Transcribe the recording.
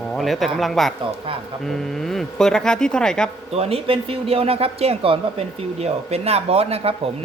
อ๋อ แล้วแต่กำลังวัตต์ ต่อข้างครับผม เปิดราคาที่เท่าไหร่ครับ ตัวนี้เป็นฟิวส์เดียวนะครับ แจ้งก่อนว่าเป็นฟิวส์เดียว เป็นหน้าบอสนะครับผม